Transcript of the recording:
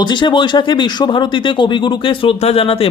25শে বৈশাখে বিশ্বভারতীতে কবিগুরুকে শ্রদ্ধা জানাতে।